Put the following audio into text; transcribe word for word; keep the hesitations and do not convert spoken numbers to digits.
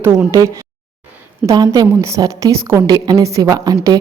ఉంటే, దాంతే ముందు సార్, తీసుకోండి అని శివ అంటే.